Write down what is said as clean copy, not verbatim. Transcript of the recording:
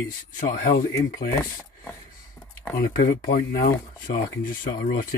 It's sort of held in place on a pivot point now, so I can just sort of rotate.